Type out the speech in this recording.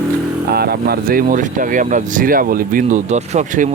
আর আপনার যেই মরিচটাকে আমরা জিরা বলি, বিন্দু, দর্শক সেই।